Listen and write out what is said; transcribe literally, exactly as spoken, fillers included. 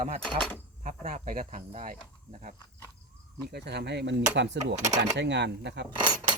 ามารถพับพับราบไปกระถังได้นะครับ นี่ก็จะทำให้มันมีความสะดวกในการใช้งานนะครับ